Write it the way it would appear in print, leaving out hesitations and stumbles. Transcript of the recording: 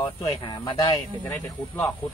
จ้วยหามาได้ ก็จะได้ไปขุดลอกขุด